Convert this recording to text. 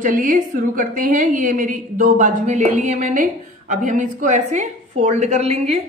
चलिए शुरू करते हैं। ये मेरी दो बाजुएं ले ली है मैंने। अभी हम इसको ऐसे फोल्ड कर लेंगे।